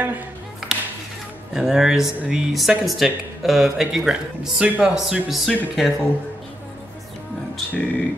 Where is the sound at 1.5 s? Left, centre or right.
Centre.